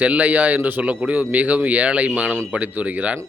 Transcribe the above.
செல்லையா என்று சொல்லக்கூடிய மிகவும் ஏழை மாணவன் படித்து வருகிறான்.